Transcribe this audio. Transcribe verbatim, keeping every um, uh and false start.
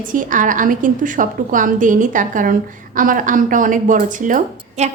আর আমি কিন্তু সবটুকু আম দিইনি, তার কারণ আমার আমটা অনেক বড় ছিল।